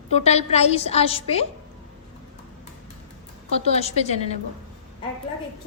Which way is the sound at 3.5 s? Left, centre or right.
Centre.